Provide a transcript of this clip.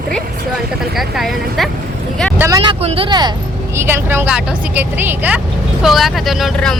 ರೀ. ಸೊ ಅನ್ಕ ತನಕ ಕಾಯೋಣಂತ. ಈಗ ತಮ್ಮನ್ನ ಕುಂದೂರ. ಈಗ ಅನ್ಕ ನಮ್ಗೆ ಆಟೋ ಸಿಕ್ಕೈತ್ರಿ. ಈಗ ಹೋಗಾಕತ್ತೇವ್ ನೋಡ್ರಿ. ನಾವು.